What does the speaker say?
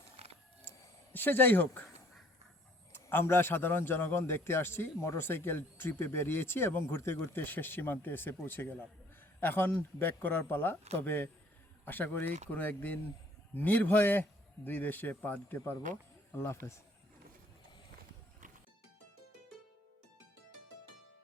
সে যাই হোক, আমরা সাধারণ জনগণ দেখতে আসছি, মোটরসাইকেল ট্রিপে বেরিয়েছি এবং ঘুরতে ঘুরতে শেষ সীমান্তে এসে পৌঁছে গেলাম। এখন ব্যাক করার পালা। তবে আশা করি কোনো একদিন নির্ভয়ে দুই দেশে পা দিতে পারবো। আল্লাহ হাফেজ।